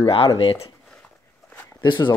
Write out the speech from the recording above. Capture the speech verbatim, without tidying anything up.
Out of it. This was a